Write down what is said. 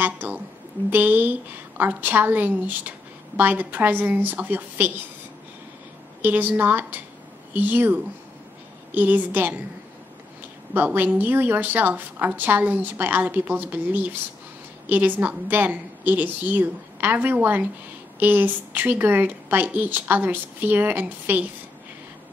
Battle. They are challenged by the presence of your faith. It is not you, it is them. But when you yourself are challenged by other people's beliefs, it is not them, it is you. Everyone is triggered by each other's fear and faith.